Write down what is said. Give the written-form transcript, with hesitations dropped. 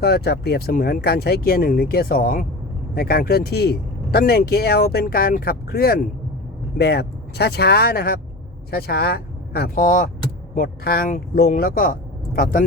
ก็จะเปรียบเสมือนการใช้เกียร์ 1 หรือเกียร์ 2 ในการเคลื่อนที่ ตำแหน่งเกียร์ L เป็นการขับเคลื่อน แบบช้าๆนะครับ ช้าๆพอหมดทางลงแล้วก็ปรับตำ